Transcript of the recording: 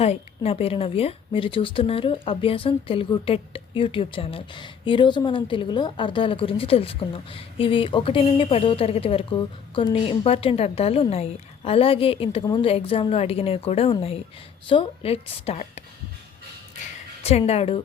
Hi, నా పేరు నవ్య. మీరు చూస్తున్నారు అభ్యాసం తెలుగు TET YouTube channel. ఈరోజు మనం తెలుగులో అర్థాల గురించి తెలుసుకుందాం. ఇవి 1 నుండి 10వ తరగతి వరకు కొన్ని ఇంపార్టెంట్ అర్థాలు ఉన్నాయి. అలాగే ఇంతకుముందు ఎగ్జామ్లో అడిగినవి కూడా ఉన్నాయి. So let's start. చెండాడు.